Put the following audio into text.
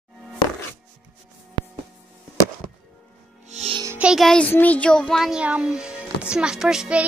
Hey guys, me Giovanni. This is my first video.